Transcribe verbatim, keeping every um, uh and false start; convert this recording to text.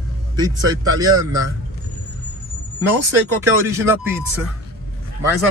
Pizza italiana. Não sei qual que é a origem da pizza, mas a